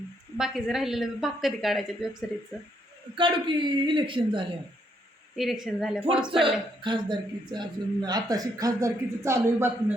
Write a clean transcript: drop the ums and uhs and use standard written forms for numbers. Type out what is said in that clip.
बाकीचं राहिलेलं भाग कधी काढायचे वेबसिरीजचं? काढू की इलेक्शन झाल्या. इलेक्शन झालं, पाऊस पुढचं पडल्या. खासदारकीचं अजून आताशी खासदारकीचं चालू आहे बातम्या.